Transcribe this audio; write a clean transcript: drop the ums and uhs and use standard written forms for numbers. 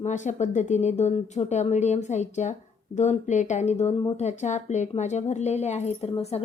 मग अशा पद्धतीने दोन छोट्या मीडियम साईजच्या दोन प्लेट आणि दोन मोठ्या चार प्लेट माझ्या भरलेल्या आहेत. तर मग सगळ्या.